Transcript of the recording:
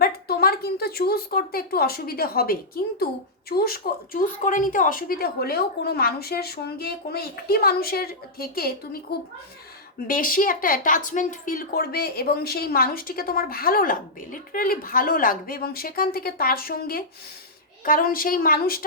But তোমার কিন্তু choose করতে একটু অসুবিধে হবে। কিন্তু চুজ করে নিতে অসুবিধে হলেও কোনো মানুষের সঙ্গে, কোনো একটি মানুষের থেকে তুমি খুব বেশি একটা অ্যাটাচমেন্ট ফিল করবে এবং সেই মানুষটিকে তোমার ভালো লাগবে, লিটারেলি ভালো লাগবে। এবং সেখান থেকে তার সঙ্গে, কারণ সেই মানুষটা।